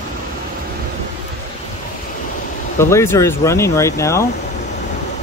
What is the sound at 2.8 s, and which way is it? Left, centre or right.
Speech, centre.